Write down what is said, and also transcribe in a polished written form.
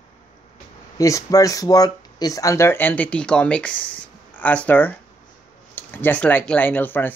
His first work is under Entity Comics, Aster, just like Leinil.